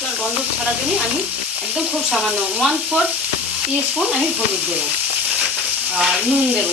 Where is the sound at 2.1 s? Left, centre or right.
Centre.